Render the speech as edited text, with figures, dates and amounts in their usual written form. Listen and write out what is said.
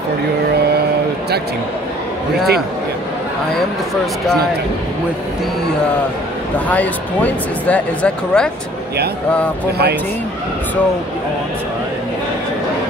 For your tag team. Your team. Yeah. I am the first guy with the highest points. Is that correct? Yeah. For my team. So, oh, I'm sorry.